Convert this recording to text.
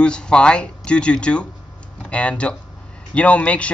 Use Phi 222, and you know, make sure.